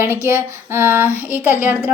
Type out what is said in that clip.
എനിക്ക് ഈ കല്യാണത്തിന്.